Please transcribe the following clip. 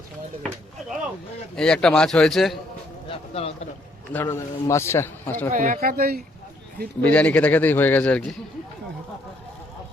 এই একটা মাছ হয়েছে, ধরো ধরো, মাছটা খুলে। বিরিয়ানি খেতে খেতেই হয়ে গেছে আর কি।